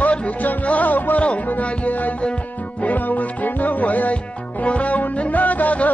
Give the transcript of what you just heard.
ብቻ ጎራው ምን አለያየን? ጎራው እስኪ እንወያይ፣ ጎራው እንነጋገር።